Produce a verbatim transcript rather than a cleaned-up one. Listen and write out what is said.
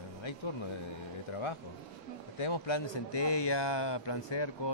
Hay turno de, de trabajo. Tenemos plan de centella, plan cerco.